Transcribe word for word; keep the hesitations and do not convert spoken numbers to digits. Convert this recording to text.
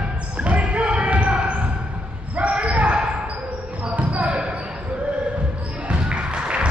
Twenty-two, Amanda. Grab it up. Up to seven.